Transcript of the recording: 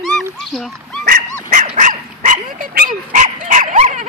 Look at them.